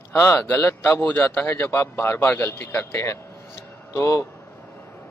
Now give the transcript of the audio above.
हाँ, गलत तब हो जाता है जब आप बार बार गलती करते हैं। तो।